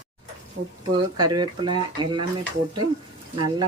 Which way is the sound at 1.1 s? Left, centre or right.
Centre.